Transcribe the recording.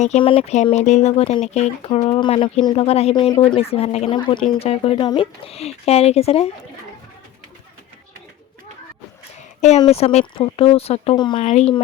এনেকৈ মানে ফেমিলিৰ লগত, এনেকৈ ঘৰৰ মানুহখিনিৰ লগত আহি পিনি বহুত বেছি ভাল লাগে ন, বহুত এনজয় কৰিলোঁ আমি। সেয়া দেখিছেনে, এই আমি চবেই ফটো চটো মাৰি।